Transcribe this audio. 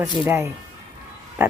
สิได้